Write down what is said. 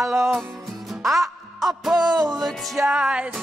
Love, I apologize.